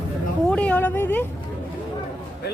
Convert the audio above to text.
கூடு எவ்வளவு இது?